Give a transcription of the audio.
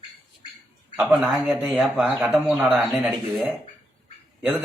அப்ப நான் கேட்டேன், ஏப்பா கட்டபொம்மன் நாடகம் அண்ணன் நடிக்குது, எதுக்கு?